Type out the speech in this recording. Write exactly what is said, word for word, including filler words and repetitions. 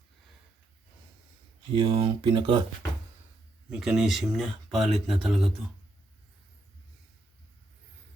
Yung pinaka mechanism niya, palit na talaga to.